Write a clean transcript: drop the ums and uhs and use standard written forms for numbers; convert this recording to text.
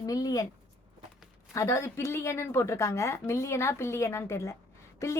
Million, அதாவது பில்லியன்னு போட்டிருக்காங்க. Millionaire பில்லியனான்னு தெரியல.